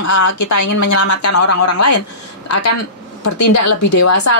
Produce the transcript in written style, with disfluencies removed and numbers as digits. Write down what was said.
kita ingin menyelamatkan orang-orang lain akan bertindak lebih dewasa.